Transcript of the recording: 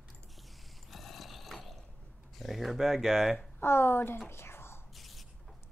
I hear a bad guy. Oh, Daddy, be careful.